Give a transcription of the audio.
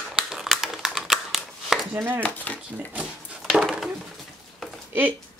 J'aime bien le truc qu'ils mettent. Et